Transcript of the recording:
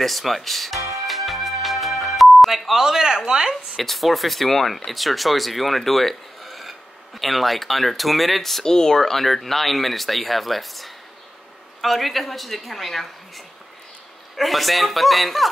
This much. Like all of it at once? It's 4:51. It's your choice if you want to do it in like under 2 minutes or under 9 minutes that you have left. I'll drink as much as I can right now. Let me see. But then.